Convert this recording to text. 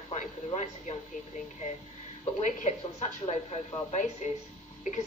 Fighting for the rights of young people in care, but we're kept on such a low profile basis because